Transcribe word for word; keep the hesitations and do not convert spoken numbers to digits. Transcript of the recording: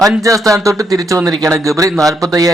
അഞ്ചാം സ്ഥാനത്തോട്ട് തിരിച്ചു വന്നിരിക്കുകയാണ് ഗബ്രി. നാൽപ്പത്തി.